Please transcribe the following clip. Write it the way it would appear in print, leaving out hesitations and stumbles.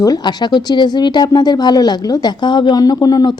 আশা করছি রেসিপিটা আপনাদের ভালো লাগলো। দেখা হবে অন্য কোনো নতুন।